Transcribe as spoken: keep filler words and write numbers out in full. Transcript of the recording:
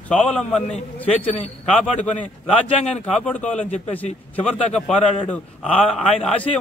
స్వావలంబన్ని, స్వేచ్ఛని కాపాడుకొని రాజ్యాంగాన్ని కాపాడుకోవాలని చెప్పేసి చివరిదాకా పోరాడాడు. ఆయన ఆశయం.